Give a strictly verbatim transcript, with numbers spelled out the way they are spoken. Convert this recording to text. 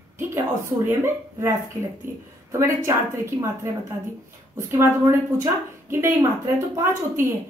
ठीक है, और सूर्य में रैफ की लगती है। तो मैंने चार तरह की मात्राएं बता दी। उसके बाद उन्होंने पूछा कि नहीं मात्राएं तो पांच होती है।